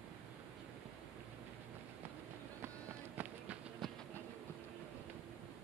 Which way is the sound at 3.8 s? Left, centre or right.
Centre.